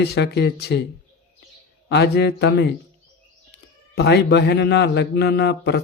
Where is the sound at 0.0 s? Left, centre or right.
Left.